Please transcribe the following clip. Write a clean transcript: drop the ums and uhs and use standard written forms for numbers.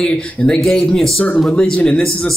And they gave me a certain religion, and this is a